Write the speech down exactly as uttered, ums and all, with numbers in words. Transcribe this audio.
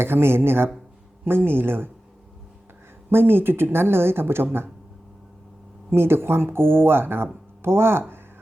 เขมรเนี่ยครับไม่มีเลย ไม่มีจุดๆนั้นเลยท่านผู้ชมนะ มีแต่ความกลัวนะครับ เพราะว่า